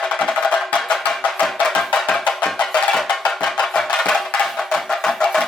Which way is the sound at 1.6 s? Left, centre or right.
Centre.